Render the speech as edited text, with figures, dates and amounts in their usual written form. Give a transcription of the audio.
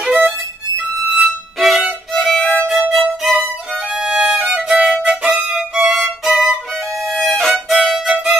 (no speech)